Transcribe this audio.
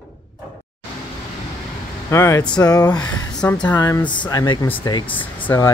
All right, so sometimes I make mistakes. So